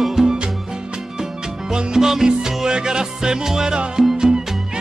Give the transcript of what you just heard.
Cuando mi suegra se muera.